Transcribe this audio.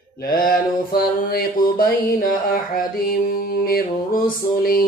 لا نفرق بين أحد من رسله.